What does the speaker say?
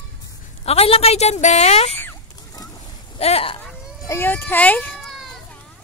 Okay lang kayo dyan, be? Are you okay?